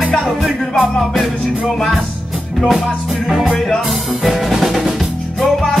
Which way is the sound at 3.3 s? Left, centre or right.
Centre.